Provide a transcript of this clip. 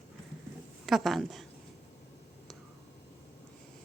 Kapandı.